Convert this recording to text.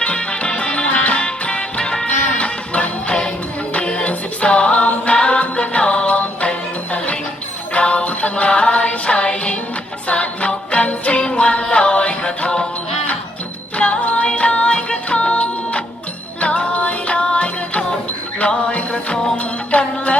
จังหวะ วันเพ็ญเดือน12น้ำก็นองเต็มตลิ่งเราทั้งหลายชายหญิงสนุกกันจริงวันลอยกระทง อ้าว ลอยลอยกระทง ลอยลอยกระทง ลอยกระทงกันแล้ว